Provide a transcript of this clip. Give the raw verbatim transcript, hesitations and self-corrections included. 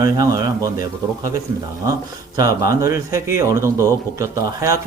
향을 한번 내보도록 하겠습니다. 자, 마늘 색이 어느 정도 볶였다 하얗게.